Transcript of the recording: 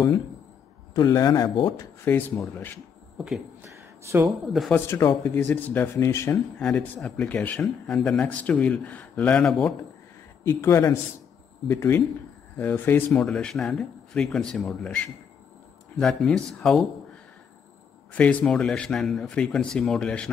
Going to learn about phase modulation. Okay, so the first topic is its definition and its application, and the next we'll learn about equivalence between phase modulation and frequency modulation. That means how phase modulation and frequency modulation.